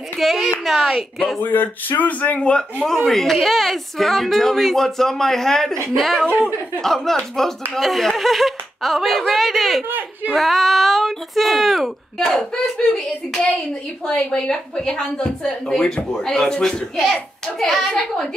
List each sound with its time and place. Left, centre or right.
0.2 s a woman's voice: centre
1.4 s speech: left
2.8 s a woman's voice: centre
9.8 s speech: right
10.3 s a woman's voice: centre
14.0 s speech: centre